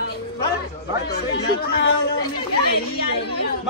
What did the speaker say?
Vai.